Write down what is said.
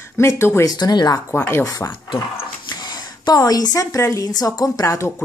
Metto questo nell'acqua e ho fatto. Poi sempre all'Inso ho comprato